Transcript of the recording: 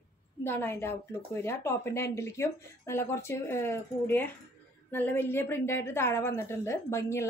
ഇതാണ് അതിന്റെ ഔട്ട്ലുക്ക് വരിക. ടോപ്പിന്റെ എൻഡിലേക്കും നല്ല കുറച്ച് കൂടിയ നല്ല വലിയ പ്രിന്റായിട്ട് താഴെ വന്നിട്ടുണ്ട്. ഭംഗിയുള്ള.